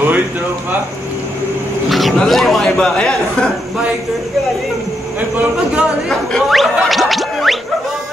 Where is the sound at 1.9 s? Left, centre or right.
Centre.